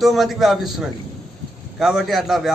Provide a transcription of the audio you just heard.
ఎంతోమందికి వ్యాపిస్తున్నది. కాబట్టి అట్లా.